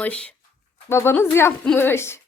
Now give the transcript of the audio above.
Babanız yapmış.